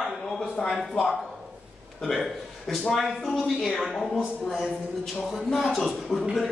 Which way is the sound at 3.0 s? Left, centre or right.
Centre.